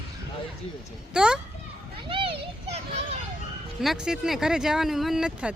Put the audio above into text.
તો નક્ષિતને ઘરે જવાનું મન નથી થતું.